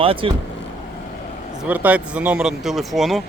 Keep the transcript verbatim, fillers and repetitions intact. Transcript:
Звертайтеся за номером телефону.